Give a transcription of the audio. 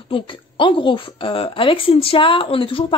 Donc en gros, avec Cynthia, on est toujours